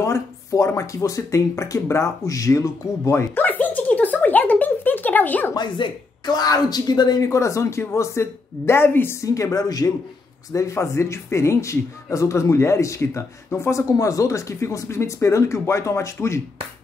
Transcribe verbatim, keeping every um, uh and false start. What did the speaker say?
Forma que você tem pra quebrar o gelo com o boy. Como assim, Chiquito? Eu sou mulher, eu também tenho que quebrar o gelo. Mas é claro, Chiquita da meu coração, que você deve sim quebrar o gelo. Você deve fazer diferente das outras mulheres, Chiquita. Não faça como as outras que ficam simplesmente esperando que o boy tome uma atitude.